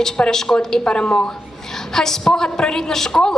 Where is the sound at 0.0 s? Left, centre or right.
Centre.